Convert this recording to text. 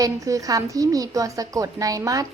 คือคำที่มีตัวสะกดในมาต